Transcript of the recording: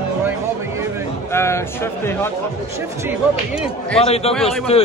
Right, what about you, mate? Shifty Hudson. Shifty, what about you? Barry Douglas 2.